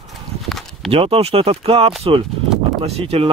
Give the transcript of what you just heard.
Дело в том, что этот капсуль относительно